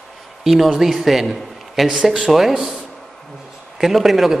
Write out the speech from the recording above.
Y nos dicen, el sexo es... ¿Qué es lo primero que